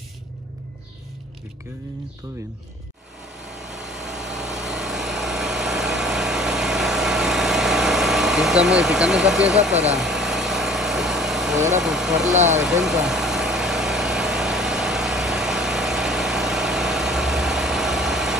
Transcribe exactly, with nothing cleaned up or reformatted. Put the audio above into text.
Que quede todo bien. Aquí se está modificando esa pieza para poder ajustar la defensa.